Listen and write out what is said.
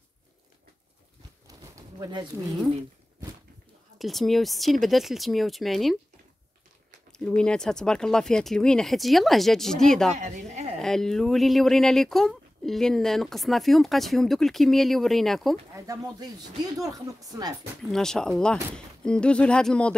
ألوانها زوينين. 360 بدل 380. لويناتها تبارك الله فيها تلوينه حيت يلاه جات جديدة. الأولين اللي ورينا لكم اللي نقصنا فيهم بقات فيهم دوك الكمية اللي وريناكم. هذا موديل جديد ونقصنا فيه. ما شاء الله. ندوزو لهذا الموديل.